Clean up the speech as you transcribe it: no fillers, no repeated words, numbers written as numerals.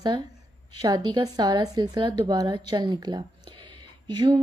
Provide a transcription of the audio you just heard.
शादी का सारा सिलसिला दोबारा चल निकला। यूं।